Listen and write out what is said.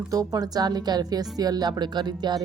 તો પણ ચાલે, ક્યારે ફેશિયલ આપણે કરી ત્યારે.